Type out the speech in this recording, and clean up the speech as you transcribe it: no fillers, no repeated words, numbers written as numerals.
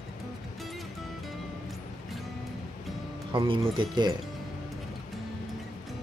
半身向けて。